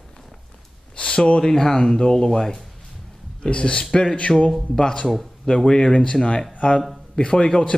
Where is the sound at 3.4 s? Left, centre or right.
Left.